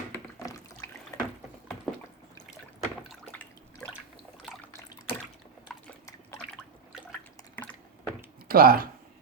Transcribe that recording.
Klaar.